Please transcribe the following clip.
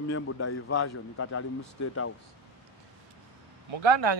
Mbu diversion, kati ali mu State House. Muganda.